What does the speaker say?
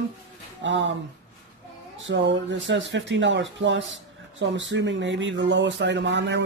So it says $15 plus, so I'm assuming maybe the lowest item on there.